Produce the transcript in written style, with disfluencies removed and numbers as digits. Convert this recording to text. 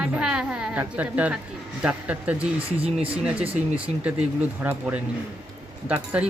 হ্যাঁ, ডাক্তারটার যে ECG machine আছে সেই মেশিনটাতে এগুলো ধরা পড়েনি। ডাক্তারি।